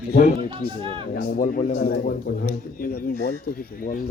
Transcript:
21 no ball पडले. No ball पडला. हा, तेच म्हणजे अजून बॉल तशीच आहे. बॉल.